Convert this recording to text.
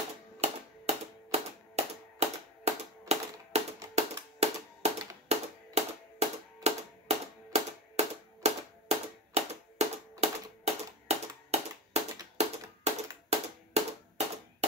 (no speech)